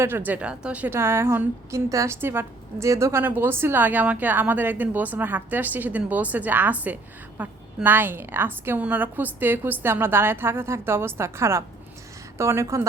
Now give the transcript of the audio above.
যেটা, তো সেটা এখন কিনতে আসছি। বাট যে দোকানে বলছিল আগে আমাকে, আমাদের একদিন বলছে, আমরা হাঁটতে আসছি সেদিন বলছে যে আছে, বাট নাই। আজকে ওনারা খুঁজতে খুঁজতে আমরা দাঁড়ায় থাকতে থাকতে অবস্থা খারাপ। তো অনেকক্ষণ।